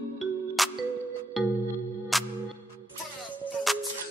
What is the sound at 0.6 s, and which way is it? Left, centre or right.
Music, centre.